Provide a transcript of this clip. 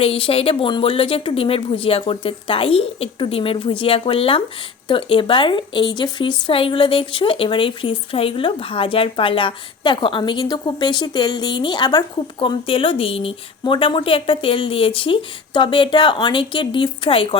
এই সাইডে বোন বললো যে একটু ডিমের ভুজিয়া করতে, তাই একটু ডিমের ভুজিয়া করলাম। তো এবার এই যে ফিশ ফ্রাইগুলো দেখছো, এবার এই ফিশ ফ্রাইগুলো ভাজার পালা। দেখো আমি কিন্তু খুব বেশি তেল দিইনি, আবার খুব কম তেলও দিইনি, মোটামুটি একটা তেল দিয়েছি। তবে এটা অনেকে ডিপ ফ্রাই করে।